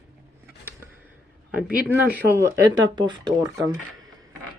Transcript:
Обидно, что это повторка.